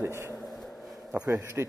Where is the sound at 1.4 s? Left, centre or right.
Right.